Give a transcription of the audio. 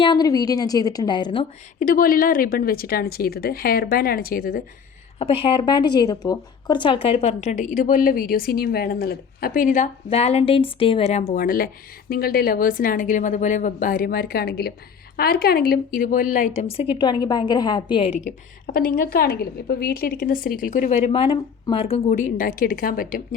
ഞാനൊരു വീഡിയോ ഞാൻ ചെയ്തിട്ടുണ്ടായിരുന്നു. ഇതുപോലെയുള്ള റിബൺ വെച്ചിട്ടാണ് ചെയ്തത്, ഹെയർ ബാൻഡാണ് ചെയ്തത്. അപ്പോൾ ഹെയർ ബാൻഡ് ചെയ്തപ്പോൾ കുറച്ച് ആൾക്കാർ പറഞ്ഞിട്ടുണ്ട് ഇതുപോലുള്ള വീഡിയോസ് ഇനിയും വേണമെന്നുള്ളത്. അപ്പോൾ ഇനിതാ വാലന്റൈൻസ് ഡേ വരാൻ പോവാണല്ലേ. നിങ്ങളുടെ ലവേഴ്സിനാണെങ്കിലും അതുപോലെ ഭാര്യമാർക്കാണെങ്കിലും ആർക്കാണെങ്കിലും ഇതുപോലുള്ള ഐറ്റംസ് കിട്ടുവാണെങ്കിൽ ഭയങ്കര ഹാപ്പി ആയിരിക്കും. അപ്പോൾ നിങ്ങൾക്കാണെങ്കിലും ഇപ്പോൾ വീട്ടിലിരിക്കുന്ന സ്ത്രീകൾക്കൊരു വരുമാനം മാർഗം കൂടി ഉണ്ടാക്കിയെടുക്കാൻ പറ്റും.